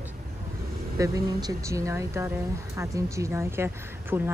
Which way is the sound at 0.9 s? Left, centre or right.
Centre.